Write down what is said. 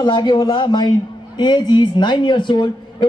लाग्यो होला। My age is 9 years old.